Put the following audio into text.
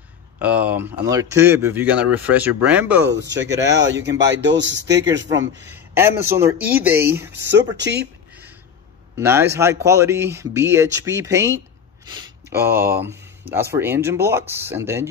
Another tip, if you're gonna refresh your Brembos, check it out. You can buy those stickers from Amazon or eBay, super cheap. Nice high quality BHP paint. That's for engine blocks. And then